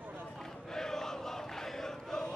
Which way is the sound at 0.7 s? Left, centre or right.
Centre.